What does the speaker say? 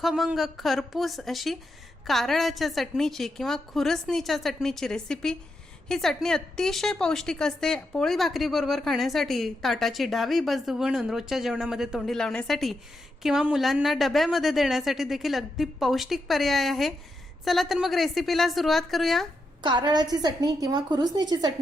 खमंग खरपूस अशी कारळाच्या चटणीची किंवा खुरसणीच्या चटणीची रेसिपी. ही चटणी अतिशय पौष्टिक असते. पोळी भाकरीबरोबर खाण्यासाठी, ताटाची डावी बाजू म्हणून रोजच्या जेवणामध्ये तोंडी लावण्यासाठी किंवा मुलांना डब्यामध्ये देण्यासाठी देखील अगदी पौष्टिक पर्याय आहे. चला तर मग रेसिपीला सुरुवात करूया. कारळाची चटणी किंवा खुरुसणीची चटणी.